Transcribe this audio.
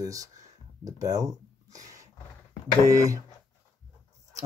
Is the bell. The